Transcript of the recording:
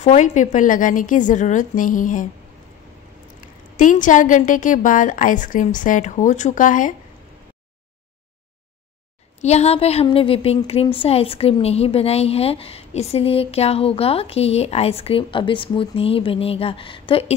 Foil paper लगाने की ज़रूरत नहीं है। 3-4 घंटे के बाद ice cream set हो चुका है। यहाँ पे हमने व्हिपिंग क्रीम से आइसक्रीम नहीं बनाई है, इसलिए क्या होगा कि ये आइसक्रीम अभी स्मूथ नहीं बनेगा। तो।